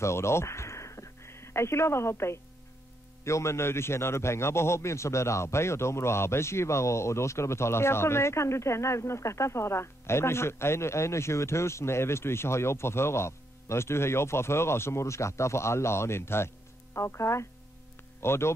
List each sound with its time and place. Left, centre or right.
0.0 s a man's voice: left